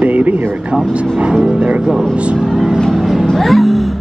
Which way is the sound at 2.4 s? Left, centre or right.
Centre.